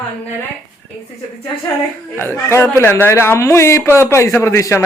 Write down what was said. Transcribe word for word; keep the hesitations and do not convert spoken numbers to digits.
അങ്ങനെ A C ചതിച്ചാശാനെ. അത് കുഴപ്പമില്ല. എന്തായാലും അമ്മു ഈ പ- പൈസ പ്രതീക്ഷ.